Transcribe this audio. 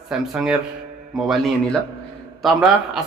স্যামসাংয়ের মোবাইল নিয়ে নিলাম। তো আমরা।